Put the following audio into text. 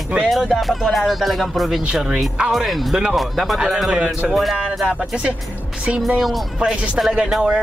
Pero dapat wala na talagang provincial rate. Ako rin, doon ako. Dapat wala na Alam mo yun, provincial rate. Wala na dapat. Kasi same na yung prices talaga na.